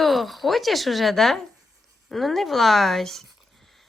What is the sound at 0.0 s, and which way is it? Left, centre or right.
A woman's voice, centre.